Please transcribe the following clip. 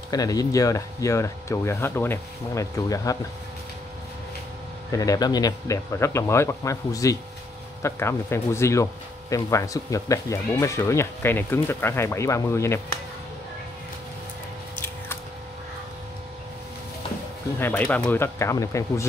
Cái này là dính dơ nè, chùi ra hết luôn anh em. Cái này chùi ra hết nè. Cây này đẹp lắm nha anh em, đẹp và rất là mới, bắt máy Fuji. Tất cả mình fan Fuji luôn. Tem vàng xuất Nhật đây, dài 4,5 m nha. Cây này cứng cho cả 27 30 nha anh em. Cứng 27 30 tất cả mình fan Fuji.